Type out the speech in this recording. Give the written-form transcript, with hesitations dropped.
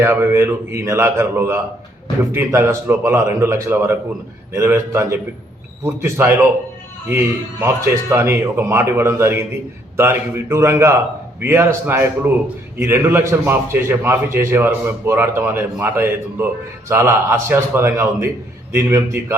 50,000 ఈ నెలాఖరులోగా 15th August లోపల 2 లక్షల వరకు నెరవేరుస్తా అని చెప్పి పూర్తి స్థాయిలో ఈ మాఫ్ చేస్తా అని ఒక మాట ఇవ్వడం జరిగింది. దానికి విడ్డూరంగా బీఆర్ఎస్ నాయకులు ఈ 2 లక్షలు మాఫీ చేసే వరకు మేము పోరాడతామనే మాట ఏదైతుందో చాలా హాస్యాస్పదంగా ఉంది. దీన్ని మేము.